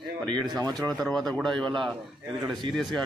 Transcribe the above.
మరి 7 సంవత్సరాల తర్వాత కూడా ఇవాళ ఎందుకంటే సీరియస్గా.